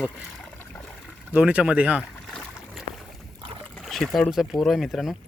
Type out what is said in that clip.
दोन्हीच्या मध्ये. हां, शिताडूचा पोर आहे मित्रांनो.